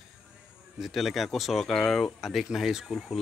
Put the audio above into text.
যেতিয়ালৈকে আকৌ চৰকাৰৰ আদেশ নাহে স্কুল খোলা।